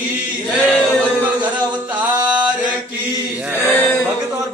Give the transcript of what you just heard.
जय। घर अवतार की जय। भगत और।